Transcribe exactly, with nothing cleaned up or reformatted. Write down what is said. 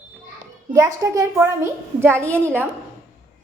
গ্যাসটাকে এরপর আমি জ্বালিয়ে নিলাম।